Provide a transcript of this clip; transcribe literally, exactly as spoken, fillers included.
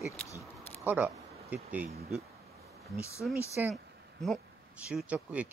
駅から出ている三隅線の終着駅。